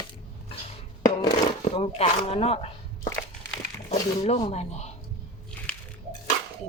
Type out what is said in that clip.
ตรงกลางแล้วเนาะ เอาดินลงมานี่